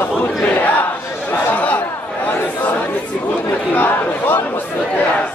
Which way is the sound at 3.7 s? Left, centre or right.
Left.